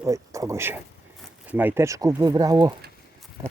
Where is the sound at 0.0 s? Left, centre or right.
Centre.